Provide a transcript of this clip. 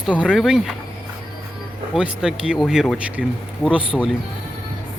Гривень. Ось такі огірочки у розсолі.